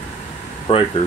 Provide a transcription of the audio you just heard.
Breaker.